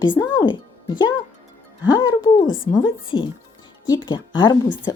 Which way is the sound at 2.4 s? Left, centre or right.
Left.